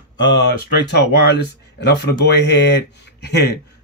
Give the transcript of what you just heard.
Straight Talk Wireless, and I'm gonna go ahead and